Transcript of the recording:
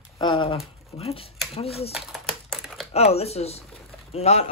What? How does this? Oh, this is not